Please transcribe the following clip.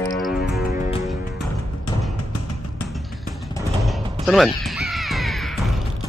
Saan naman?